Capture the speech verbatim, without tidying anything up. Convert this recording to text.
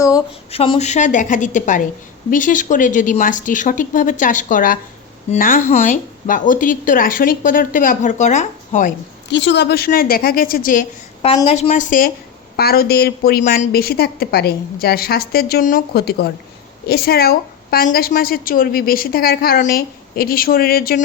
সমস্যা দেখা দিতে পারে, বিশেষ করে যদি মাছটি সঠিকভাবে চাষ করা না হয় বা অতিরিক্ত রাসায়নিক পদার্থ ব্যবহার করা হয়। কিছু গবেষণায় দেখা গেছে যে পাঙ্গাস মাছে পারদের পরিমাণ বেশি থাকতে পারে, যা স্বাস্থ্যের জন্য ক্ষতিকর। এছাড়াও পাঙ্গাস মাছের চর্বি বেশি থাকার কারণে এটি শরীরের জন্য।